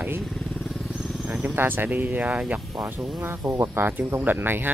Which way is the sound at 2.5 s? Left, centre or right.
Centre.